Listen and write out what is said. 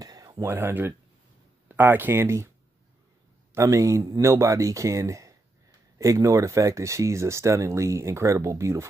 100 eye candy. I mean, nobody can ignore the fact that she's a stunningly incredible, beautiful.